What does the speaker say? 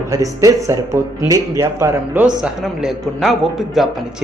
వ్యవహరిస్తే సరిపోతుంది. వ్యాపారంలో సహనం లేకుండా ఓపికగా పనిచేయాలి.